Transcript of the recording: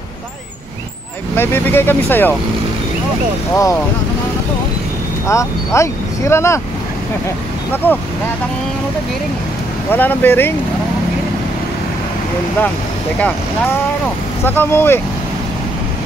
May bibigay kami sa'yo. Oo. Ah, ay, sira na. Nako. Wala ano to, bearing. Wala nang bearing? Yun lang. Teka. Ano? Saan ka umuwi?